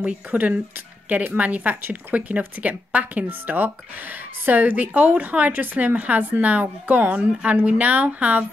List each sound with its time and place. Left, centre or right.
0.3 s speech: right
1.8 s speech: right
2.1 s speech: right